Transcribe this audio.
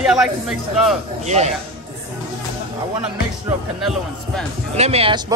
I like to mix it up. Yeah. Like, I want a mixture of Canelo and Spence. You know? Let me ask.